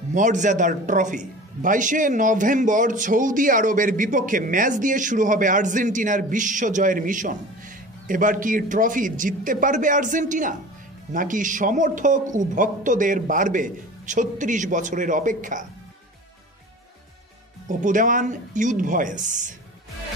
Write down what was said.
মর্যাদার trophy. 22শে November Saudi আরবের বিপক্ষে ম্যাচ দিয়ে শুরু হবে আর্জেন্টিনার বিশ্বজয়ের মিশন। এবার কি ট্রফি জিততে পারবে আর্জেন্টিনা, নাকি সমর্থক ও ভক্তদের বাড়বে 36 বছরের অপেক্ষা? Apu Dewan, youth voice.